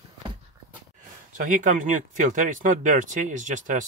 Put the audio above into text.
So here comes new filter. It's not dirty, it's just a